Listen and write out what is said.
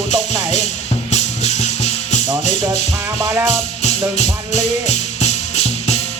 ตรงไหน ตอนนี้เดินทางมาแล้ว 1,000 ลี้